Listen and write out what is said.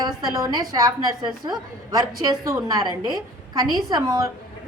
వ్యవస్థలోనే staff nurses work చేస్తూ ఉన్నారండి. కనీసము